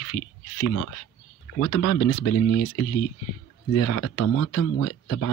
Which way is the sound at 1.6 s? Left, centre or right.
Left.